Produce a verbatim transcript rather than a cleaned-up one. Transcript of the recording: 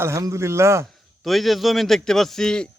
আলহামদুলিল্লাহ। তো এই যে জমি দেখতে পাচ্ছি।